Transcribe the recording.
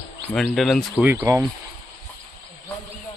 Maintenance খুবই কম।